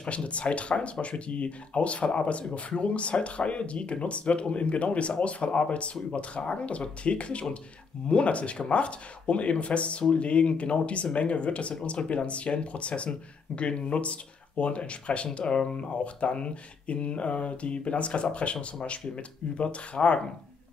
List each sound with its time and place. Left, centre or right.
0.1 s speech: left